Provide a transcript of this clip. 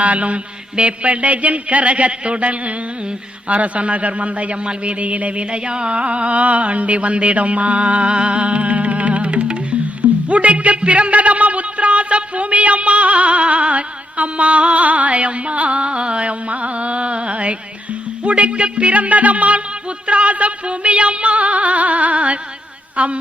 வேப்படையன் கரகத்துடன் அரசநகர் மந்தையம்மாள் வீதியிலே விளையாண்டி வந்திடுமா. உடைக்கு பிறந்ததம்மா உத்ராச பூமி அம்மா அம்மா அம்மா அம்மாய். உடைக்கு பிறந்ததம்மா உத்ராச பூமி அம்மா.